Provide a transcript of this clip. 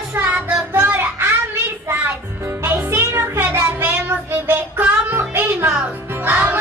Sou a doutora Amizade. Ensino que devemos viver como irmãos.